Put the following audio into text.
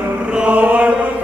Now I